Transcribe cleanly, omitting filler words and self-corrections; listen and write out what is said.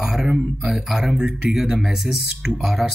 RM will trigger the message to RR.